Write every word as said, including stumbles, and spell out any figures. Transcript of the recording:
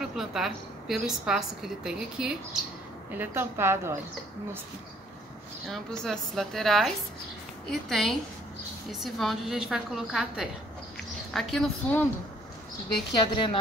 Plantar pelo espaço que ele tem aqui. Ele é tampado, olha, nos ambos as laterais e tem esse vão onde a gente vai colocar a terra. Aqui no fundo, você vê que a drenagem.